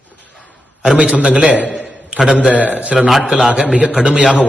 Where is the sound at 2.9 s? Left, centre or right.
Centre.